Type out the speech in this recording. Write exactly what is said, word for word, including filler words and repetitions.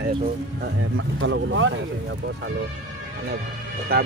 আছোঁ, ইফালৰ অলপ চাই আছোঁ, ইয়াৰ পৰা চালোঁ, মানে তাৰ।